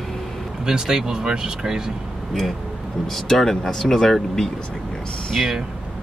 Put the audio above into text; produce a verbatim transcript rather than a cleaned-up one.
Vince Staples versus crazy. Yeah. From starting, as soon as I heard the beat, I was like, yes. Yeah.